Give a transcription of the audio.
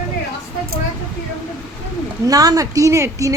না না, টিনের।